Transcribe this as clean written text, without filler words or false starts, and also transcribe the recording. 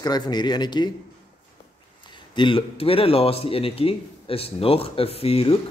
Skryf van hierdie enetjie. Die tweede laaste enetjie is nog 'n vierhoek.